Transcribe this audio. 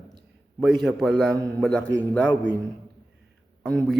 May isa palang malaking lawin ang.